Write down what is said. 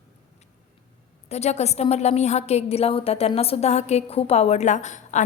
तर ज्या कस्टमरला मी हा केक दिला होता त्यांनासुद्धा हा केक खूप आवडला. आणि